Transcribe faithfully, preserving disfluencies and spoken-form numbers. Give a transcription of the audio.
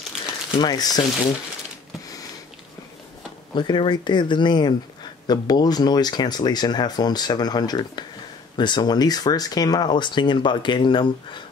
Nice, simple. Look at it right there, the name. The Bose Noise Cancellation Headphones seven hundred. Listen, when these first came out, I was thinking about getting them.